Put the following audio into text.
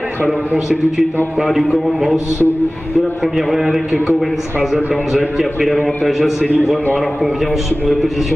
Alors qu'on s'est tout de suite emparé du commandement au saut de la première haie avec Cohen Razzle Danzel qui a pris l'avantage assez librement alors qu'on vient en seconde position.